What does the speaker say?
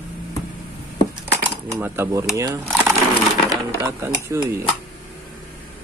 Ini mata bornya berantakan cuy.